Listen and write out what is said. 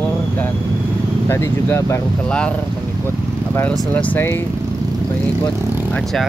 Dan tadi juga baru kelar mengikut, baru selesai mengikut acara.